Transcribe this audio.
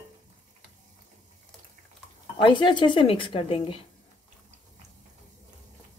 और इसे अच्छे से मिक्स कर देंगे।